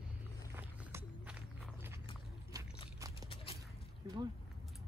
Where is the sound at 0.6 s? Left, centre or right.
Centre.